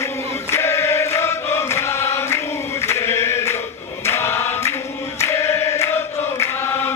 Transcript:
Muchelo, toma, muchelo, toma, muchelo, toma.